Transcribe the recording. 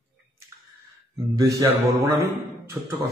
বেশি আর বলবো না, আমি ছোট্ট কথা।